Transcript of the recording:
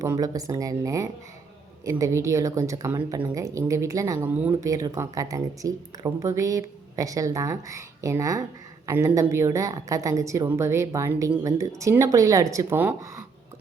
பொம்பளை பசங்கன்னு இந்த வீடியோவில் கொஞ்சம் கமெண்ட் பண்ணுங்கள். எங்கள் வீட்டில் நாங்கள் 3 பேர் இருக்கோம், அக்கா தங்கச்சி. ரொம்பவே ஸ்பெஷல் தான். ஏன்னா அண்ணன் தம்பியோட அக்கா தங்கச்சி ரொம்பவே பாண்டிங் வந்து சின்ன பிள்ளையில அடிச்சுப்போம்.